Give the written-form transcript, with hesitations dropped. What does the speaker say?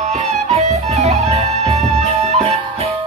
(no speech)